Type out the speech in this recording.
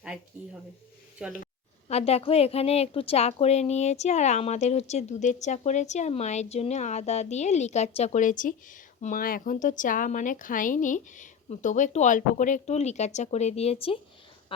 আর কি হবে, চলো। আর দেখো এখানে একটু চা করে নিয়েছি, আর আমাদের হচ্ছে দুধের চা করেছি, আর মায়ের জন্য আদা দিয়ে লিকার চা করেছি। মা এখন তো চা মানে খায়নি, তবু একটু অল্প করে একটু লিকার চা করে দিয়েছি।